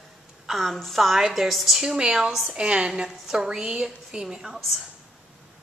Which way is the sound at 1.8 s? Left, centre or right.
Centre.